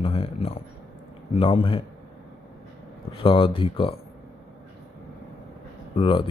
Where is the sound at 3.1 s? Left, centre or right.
Left.